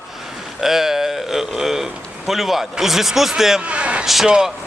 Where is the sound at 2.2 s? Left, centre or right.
Centre.